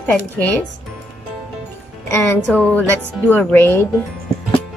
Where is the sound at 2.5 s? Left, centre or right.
Centre.